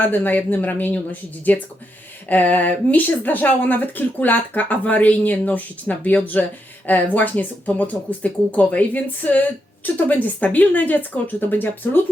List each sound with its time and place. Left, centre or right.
0.0 s speech: left